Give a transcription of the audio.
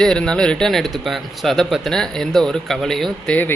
இருந்தாலும் ரிட்டர்ன் எடுத்துப்பேன். ஸோ அதை பற்றின எந்த ஒரு கவலையும் தேவை.